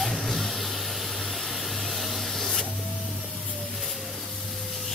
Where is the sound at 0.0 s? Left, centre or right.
Centre.